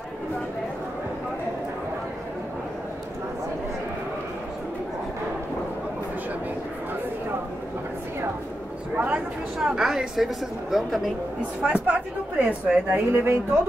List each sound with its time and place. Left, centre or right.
8.9 s a sound: right
9.6 s a woman's voice: centre
11.6 s speech: centre
12.9 s speech: right